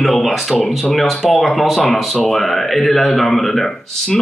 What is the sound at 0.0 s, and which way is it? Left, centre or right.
Speech, centre.